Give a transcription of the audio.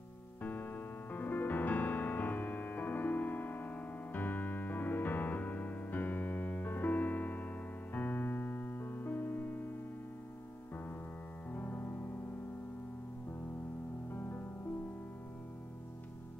(no speech)